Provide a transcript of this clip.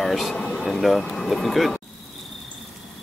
And looking good.